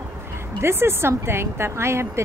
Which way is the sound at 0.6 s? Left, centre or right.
Right.